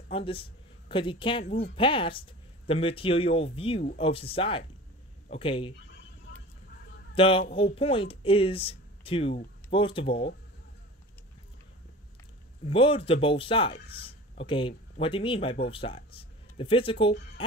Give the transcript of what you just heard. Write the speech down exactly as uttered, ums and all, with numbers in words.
Under, because he can't move past the material view of society. Okay? The whole point is to, first of all, merge the both sides. Okay, what do you mean by both sides? The physical